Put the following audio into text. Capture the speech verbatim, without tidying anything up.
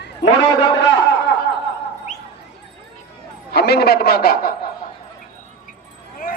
మూడవ జతగా హమ్మింగ్ పెట్టమాక.